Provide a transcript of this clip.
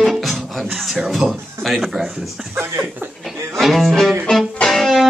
I'm terrible. I need to practice. Okay. Yeah, let me show you.